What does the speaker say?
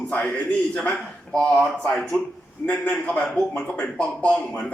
ใส่ไอ้นี่ใช่ไหมพอใส่ชุดแน่นๆเข้าไปปุ๊บมันก็เป็นป้องๆเหมือน